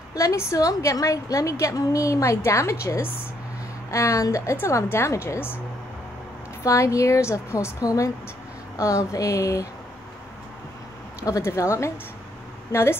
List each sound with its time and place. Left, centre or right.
0.1 s a woman's voice: left
6.6 s a woman's voice: left
11.4 s a woman's voice: left